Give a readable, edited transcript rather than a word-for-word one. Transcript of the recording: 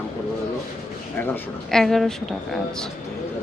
পড়বে হলো 1100 টাকা। 1100 টাকা, আচ্ছা।